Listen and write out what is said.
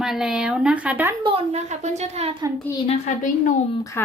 มาแล้วนะคะ ด้านบนนะคะเปิ้ลจะทาทันทีนะคะด้วยนมค่ะ